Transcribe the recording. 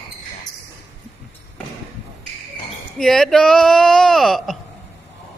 เยโด